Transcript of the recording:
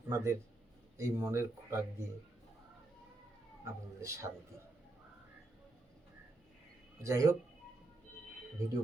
আপনাদের এই মনের খোরাক দিয়ে আপনাদের শান্তি। যাই হোক, ভিডিও।